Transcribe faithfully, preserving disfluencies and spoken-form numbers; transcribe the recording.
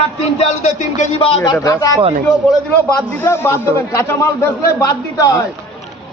তিনটে আলুতে তিন কেজি বাদ। এটা আর কাঁচা এক ব্যবসা নাকি? কেজিও বলে দিল বাদ দিতে, বাদ দেবেন। কাঁচা মাল বেচলে বাদ দিতে হয়।